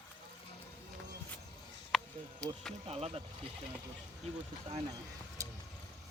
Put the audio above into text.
বসলে তো আলাদা সিস্টেম আছে, কি বসে তাই না।